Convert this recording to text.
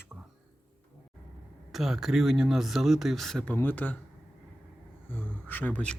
Так, рівень у нас залитий, все помито. Шайбочка.